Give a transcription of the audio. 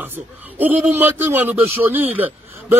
Ukuba uMacingwane ubeshonile.